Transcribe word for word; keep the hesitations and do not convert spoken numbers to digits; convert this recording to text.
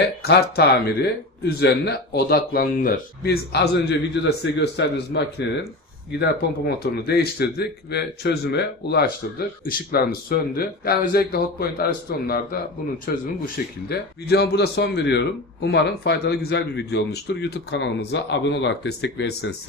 Kart tamiri üzerine odaklanılır. Biz az önce videoda size gösterdiğimiz makinenin gider pompa motorunu değiştirdik ve çözüme ulaştırdık. Işıklarımız söndü. Yani özellikle Hotpoint Ariston'larda bunun çözümü bu şekilde. Videomu burada son veriyorum. Umarım faydalı güzel bir video olmuştur. YouTube kanalımıza abone olarak destek verirseniz.